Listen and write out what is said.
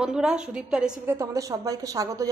বন্ধুরা, সুদীপ্তা রেসিপিতে তোমাদের সবাইকে স্বাগত।